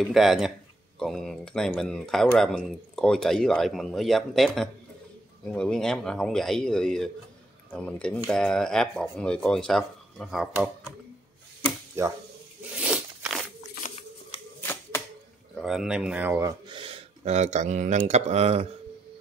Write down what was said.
Kiểm tra nha. Còn cái này mình tháo ra mình coi kỹ lại mình mới dám test ha. Nhưng mà biến áp nó không gãy thì mình kiểm tra áp bọng rồi coi sao nó hợp không. Rồi anh em nào cần nâng cấp.